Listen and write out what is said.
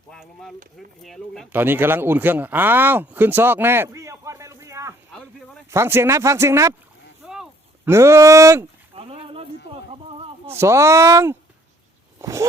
ตอนนี้กำลังอุ่นเครื่อง อ้าว ขึ้นซอกแน่ ฟังสຽງນັບ ฟังສຽງນັບ ໜຶ່ງ ສອງ.